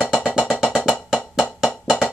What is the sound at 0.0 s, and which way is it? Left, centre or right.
Music, centre.